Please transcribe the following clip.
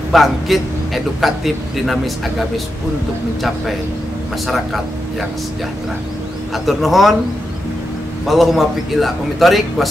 Bangkit, edukatif, dinamis, agamis untuk mencapai masyarakat yang sejahtera. Hatur nuhun. Wallahul muwaffiq ila aqwamit thoriq.